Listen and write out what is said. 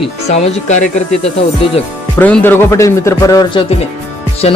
सामाजिक कार्यकर्ते तथा उद्योजक प्रवीण दर्गो पाटील मित्र परिवाराच्या वतीने.